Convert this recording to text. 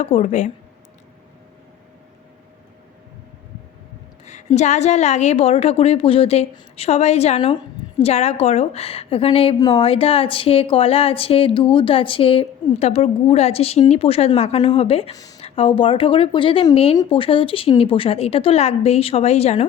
করবে। যা যা লাগে বড় ঠাকুরের পুজোতে সবাই জানো, যারা করো। এখানে ময়দা আছে, কলা আছে, দুধ আছে, তারপর গুড় আছে, সিন্নি প্রসাদ মাখানো হবে। আর বড় ঠাকুরের পুজোতে মেন প্রসাদ হচ্ছে সিন্নি প্রসাদ, এটা তো লাগবেই, সবাই জানো।